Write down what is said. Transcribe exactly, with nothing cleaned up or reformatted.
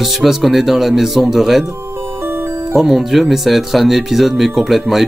Je suppose qu'on est dans la maison de Red. Oh mon dieu, mais ça va être un épisode mais complètement.